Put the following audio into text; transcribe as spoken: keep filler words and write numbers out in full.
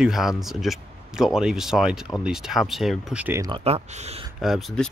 Two hands and just got one either side on these tabs here and pushed it in like that. Um, so this